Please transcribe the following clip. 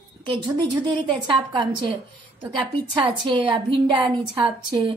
કે જુદી જુદી રીતે છાપકામ છે. તો કે આ પીછા છે, આ ભીંડાની છાપ છે.